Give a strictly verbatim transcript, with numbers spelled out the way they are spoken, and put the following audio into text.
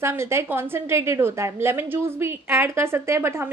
मिलता है, कॉन्सेंट्रेटेड होता है। लेमन जूस भी ऐड कर सकते हैं, बट हम।